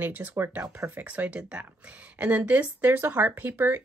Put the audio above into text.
It just worked out perfect, so I did that. And then this, there's a heart paper.